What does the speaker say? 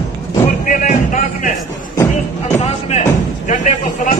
फुर्तीले अंदाज में, चुस्त अंदाज में झंडे को सलामी।